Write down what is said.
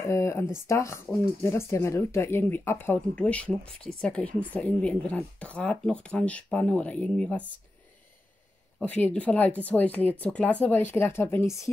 an das Dach und ne, dass der mir da irgendwie abhaut und durchschlupft. Ich sage, ich muss da irgendwie entweder ein Draht noch dran spannen oder irgendwie was. Auf jeden Fall halt das Häusle jetzt so klasse, weil ich gedacht habe, wenn ich es hier